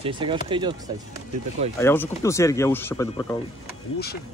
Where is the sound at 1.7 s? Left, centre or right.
Centre.